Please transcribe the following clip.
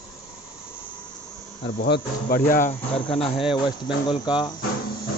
और बहुत बढ़िया कारखाना है वेस्ट बंगाल का।